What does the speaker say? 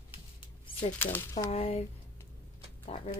605. That really